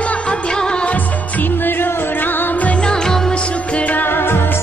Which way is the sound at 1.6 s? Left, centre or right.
Left.